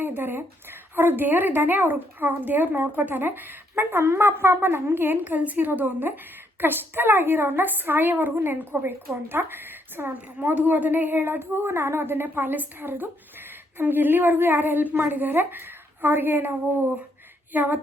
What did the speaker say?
ಇದ್ದಾರೆ, ಅವರು ದೇವರಿದ್ದಾನೆ, ಅವರು ದೇವ್ರು ನೋಡ್ಕೋತಾನೆ. ಬಟ್ ನಮ್ಮ ಅಪ್ಪ ಅಮ್ಮ ನಮ್ಗೆ ಏನು ಕಲಿಸಿರೋದು ಅಂದರೆ, ಕಷ್ಟದಲ್ಲಾಗಿರೋರನ್ನ ಸಾಯೋವರೆಗೂ ನೆನ್ಕೋಬೇಕು ಅಂತ. ಸೊ ನಾನು ಪ್ರಮೋದ್ಗೂ ಅದನ್ನೇ ಹೇಳೋದು, ನಾನು ಅದನ್ನೇ ಪಾಲಿಸ್ತಾ ಇರೋದು. ನಮ್ಗೆ ಇಲ್ಲಿವರೆಗೂ ಯಾರು ಹೆಲ್ಪ್ ಮಾಡಿದ್ದಾರೆ ಅವ್ರಿಗೆ ನಾವು ಯಾವತ್ತೂ.